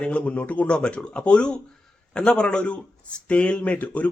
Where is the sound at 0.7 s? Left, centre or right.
Centre.